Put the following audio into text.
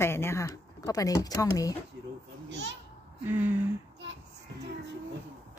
ส่เนี่ยค่ะ เข้าไปในช่องนี้